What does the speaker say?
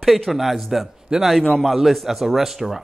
Patronize them. They're not even on my list as a restaurant.